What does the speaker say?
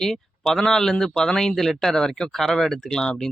14லேருந்து 15 litre வரைக்கும் கறவை எடுத்துக்கலாம் அப்படின்னு.